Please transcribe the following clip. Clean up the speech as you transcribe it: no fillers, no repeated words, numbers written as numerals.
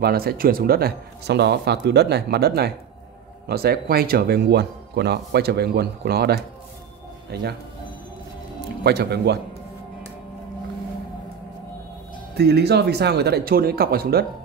Và nó sẽ truyền xuống đất này, xong đó và từ đất này, mặt đất này nó sẽ quay trở về nguồn của nó, quay trở về nguồn của nó ở đây. Đấy nhá. Quay trở về nguồn. Thì lý do vì sao người ta lại chôn những cái cọc này xuống đất?